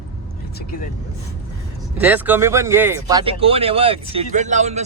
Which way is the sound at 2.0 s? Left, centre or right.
Centre.